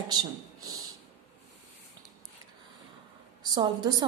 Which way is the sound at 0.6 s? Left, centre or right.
Right.